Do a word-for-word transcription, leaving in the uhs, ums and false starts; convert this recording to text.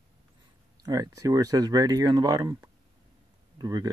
All right, see where it says ready here on the bottom? We're good.